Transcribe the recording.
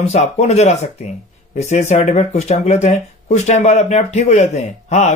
आपको नजर आ सकती हैं। इससे साइड इफेक्ट कुछ टाइम के लेते हैं, कुछ टाइम बाद अपने आप ठीक हो जाते हैं। हाँ।